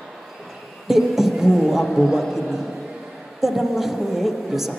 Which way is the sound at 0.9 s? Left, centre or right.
Centre.